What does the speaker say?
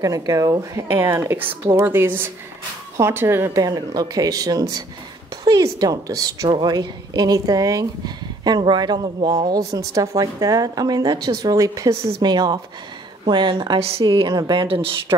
Gonna go and explore these haunted and abandoned locations. Please don't destroy anything and write on the walls and stuff like that. I mean, that just really pisses me off when I see an abandoned structure.